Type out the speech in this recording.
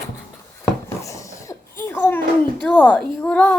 이겁니다. 이거랑.